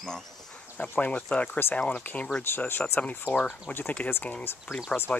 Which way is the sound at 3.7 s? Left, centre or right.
Left.